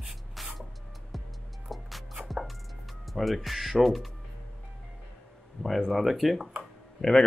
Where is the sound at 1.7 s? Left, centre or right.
Centre.